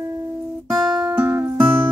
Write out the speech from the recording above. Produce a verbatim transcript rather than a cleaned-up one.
(no speech)